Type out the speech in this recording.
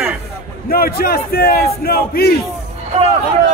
No justice, no peace.